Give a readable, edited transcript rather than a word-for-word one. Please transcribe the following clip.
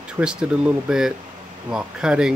Twist it a little bit while cutting.